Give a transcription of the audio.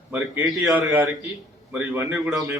మరి కేటీఆర్ గారికి మరి ఇవన్నీ కూడా మేము.